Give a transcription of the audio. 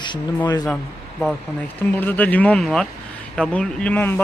Düşündüm, o yüzden balkona ektim. Burada da limon var. Ya bu limon.